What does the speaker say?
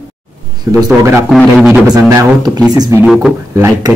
तो दोस्तों अगर आपको मेरा ये वीडियो पसंद आया हो तो प्लीज़ इस वीडियो को लाइक करें।